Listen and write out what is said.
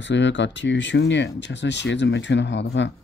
所以说搞体育训练，假设鞋子没穿得好的话。